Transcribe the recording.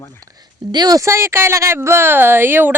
दिवसा इकायला काय एवढं.